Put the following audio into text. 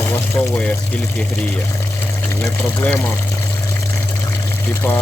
Влаштовує, скільки гріє. Не проблема. Типа.